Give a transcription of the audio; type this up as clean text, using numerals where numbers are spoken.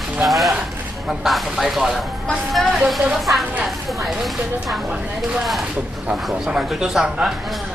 มันตากมันไปก่อนแล้ว โจโจ้ซังอ่ะสมัยว่าโจโจ้ซังไหมหรือว่า ต้องถามสอน สมัยโจโจ้ซัง เออ